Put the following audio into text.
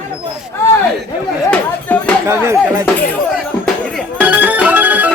கவியல் கலாச்சாரம்.